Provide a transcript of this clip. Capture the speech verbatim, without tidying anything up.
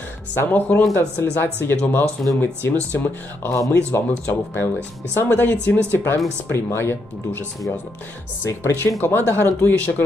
Самоохорона та децентралізація є двома основними цінностями, а ми з вами в цьому впевнились. І саме дані цінності Primex сприймає дуже серйозно. З цих причин команда гарантує, що